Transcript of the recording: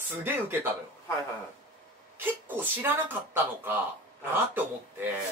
すげえウケたのよ。はいはいはい。結構知らなかったのかなって思って。